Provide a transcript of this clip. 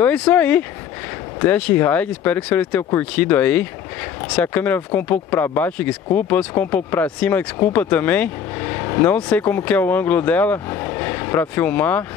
Então é isso aí. Test ride, espero que os senhores tenham curtido aí. Se a câmera ficou um pouco pra baixo, desculpa. Ou se ficou um pouco pra cima, desculpa também. Não sei como que é o ângulo dela pra filmar.